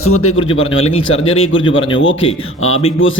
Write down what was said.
അസുഖത്തെക്കുറിച്ച് പറഞ്ഞു, അല്ലെങ്കിൽ സർജറിയെക്കുറിച്ച് പറഞ്ഞു. Okay, big boss.